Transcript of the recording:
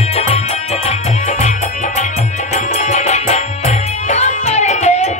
परदेस।